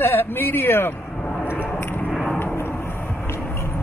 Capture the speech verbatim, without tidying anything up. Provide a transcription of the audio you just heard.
That medium.